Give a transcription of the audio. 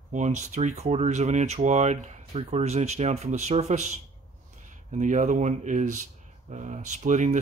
One's 3/4 of an inch wide, 3/4 inch down from the surface, and the other one is splitting the